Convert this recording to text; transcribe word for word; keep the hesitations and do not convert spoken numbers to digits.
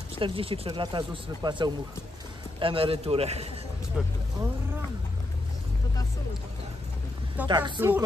czterdzieści cztery lata ZUS wypłacał mu emeryturę. O rany. To ta sól. To ta Tak, sól.